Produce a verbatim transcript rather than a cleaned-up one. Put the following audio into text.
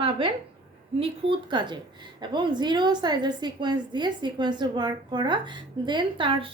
পাবেন নিখুঁত কাজে এবং জিরো সাইজের সিকোয়েন্স দিয়ে সিকোয়েন্সের ওয়ার্ক করা। দেন তার।